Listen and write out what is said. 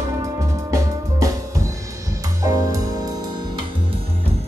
(no speech)